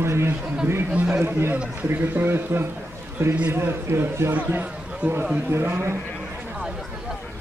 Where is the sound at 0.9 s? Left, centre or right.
Right.